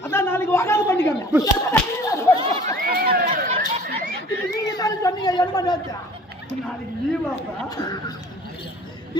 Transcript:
அதான் நாளைக்கு வாங்காத பண்ணிக்கோங்க. இப்ப நீங்க தானே சொன்னீங்க என்னமா நேத்து நாளைக்கு லீவாப்பா.